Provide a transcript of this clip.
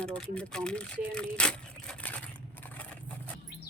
కింద కామెంట్స్ చేయండి.